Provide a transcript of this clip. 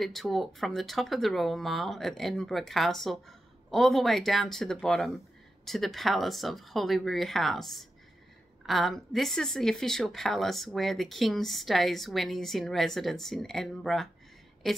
To walk from the top of the Royal Mile at Edinburgh Castle all the way down to the bottom to the Palace of Holyroodhouse. This is the official palace where the king stays when he's in residence in Edinburgh.